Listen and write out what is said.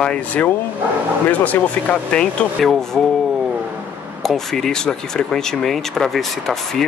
Mas eu, mesmo assim, eu vou ficar atento. Eu vou conferir isso daqui frequentemente para ver se tá firme.